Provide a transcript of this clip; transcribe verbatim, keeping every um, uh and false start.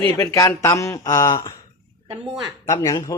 นี่เป็นการตำอ่า ตำมั่ว ตำหยัง